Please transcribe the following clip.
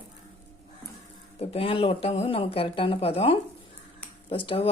இப்போ பேனில் ஒட்டும் போது நமக்கு கரெக்டான பதம். இப்போ ஸ்டவ்.